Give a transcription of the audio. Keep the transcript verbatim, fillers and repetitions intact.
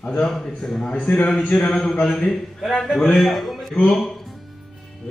आ जाओ एक सेकंड, ऐसे रहना, नीचे रहना तुम कालिंदी। रोलिंग, देखो।